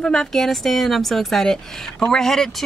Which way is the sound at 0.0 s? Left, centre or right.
Centre.